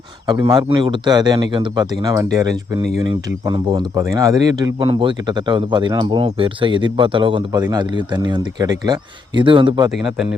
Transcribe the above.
அப்படி மார்க் பண்ணி கொடுத்து அதே அன்றைக்கி வந்து பார்த்திங்கன்னா வண்டி அரேஞ்ச் பண்ணி ஈவினிங் ட்ரில் பண்ணும்போது வந்து பார்த்திங்கன்னா அதுலேயும் ட்ரில் பண்ணும்போது கிட்டத்தட்ட வந்து பார்த்திங்கன்னா நம்ம பெருசாக எதிர்பார்த்த அளவுக்கு வந்து பார்த்திங்கன்னா அதுலேயும் தண்ணி வந்து கிடைக்கல. இது வந்து பார்த்திங்கன்னா தண்ணி.